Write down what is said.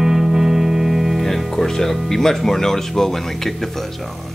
And of course that'll be much more noticeable when we kick the fuzz on.